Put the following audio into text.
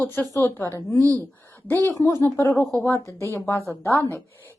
600 тварин? Ні. Де їх можна перерахувати, де є база даних?